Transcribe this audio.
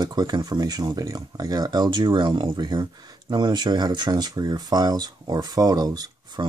A quick informational video. I got LG Realm over here, and I'm going to show you how to transfer your files or photos from